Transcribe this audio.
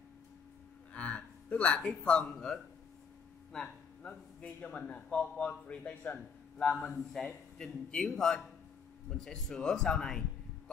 Tức là cái phần ở nè, nó ghi cho mình là PowerPoint presentation là mình sẽ trình chiếu thôi, mình sẽ sửa sau này.